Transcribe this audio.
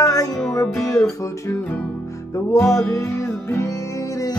You are beautiful too. The world is beating.